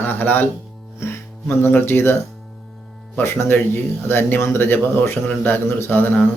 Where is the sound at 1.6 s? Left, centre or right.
Left.